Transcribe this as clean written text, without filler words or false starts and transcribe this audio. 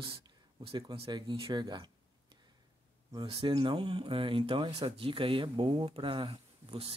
Você consegue enxergar. Você não, então essa dica aí é boa para você.